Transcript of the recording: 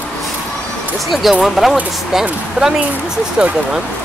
This is a good one, but I want the stem. But I mean, this is still a good one.